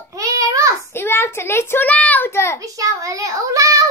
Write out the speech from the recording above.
Hear us. We shout a little louder. We shout a little louder.